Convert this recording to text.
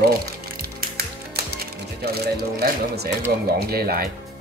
Mình sẽ cho vô đây luôn, lát nữa mình sẽ gom gọn dây lại.